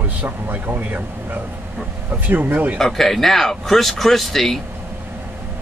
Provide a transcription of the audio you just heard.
Was something like only a few million. Okay, now, Chris Christie.